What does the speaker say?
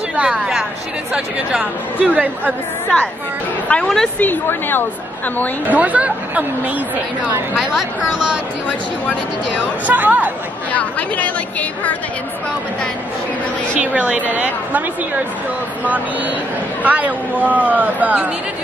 That. Yeah, she did such a good job. Dude, I'm obsessed. I want to see your nails, Emily. Yours are amazing. I know. I let Perla do what she wanted to do. Shut up. Yeah. I mean, I like gave her the inspo, but then she really did it. Let me see yours, Jules, mommy. I love. You need to do